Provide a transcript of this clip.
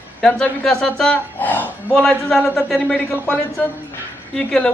त्यांचा विकासाचा बोलायचं झालं तर त्यांनी मेडिकल कॉलेजचं हे केलं.